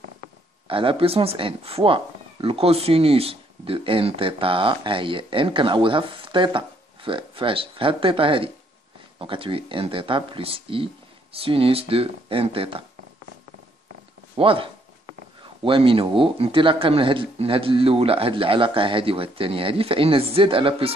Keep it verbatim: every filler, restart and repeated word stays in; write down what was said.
à la puissance n fois ال cosinus de n thêta. ها هي n كنعوضها في thêta، فاش؟ في هاد thêta هادي. Donc كتولي n thêta plus i sinus de n thêta. واضح؟ ومنه انطلاقا من هاد من هاد الأولى، هاد العلاقة هادي وهاد الثانية هادي، فان z à la puissance.